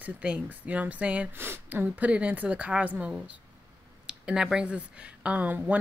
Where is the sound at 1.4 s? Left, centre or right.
Right.